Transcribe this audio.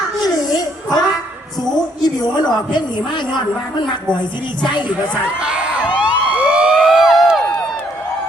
อีหลีเพราะว่าสูอีบิวมันออกเพลงหนีมาย้อนว่ามันมักบ่อยสิริชัยว่าซั่น